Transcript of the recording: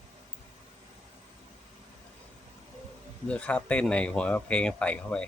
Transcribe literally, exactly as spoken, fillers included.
เลือกท่าเต้นในหัวเพลงใส่เข้าไป